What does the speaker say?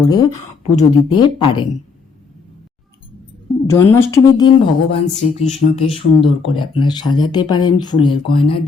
করে পুজো দিতে পারেন। জন্মাষ্টমীর দিন ভগবান শ্রীকৃষ্ণকে সুন্দর করে আপনারা সাজাতে পারেন, ফুলের গয়না।